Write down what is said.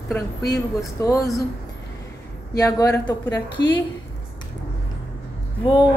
Tranquilo, gostoso. E agora tô por aqui. Vou.